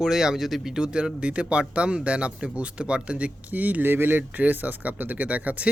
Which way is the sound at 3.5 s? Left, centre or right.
Right.